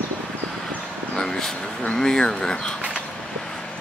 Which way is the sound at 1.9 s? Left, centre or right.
Centre.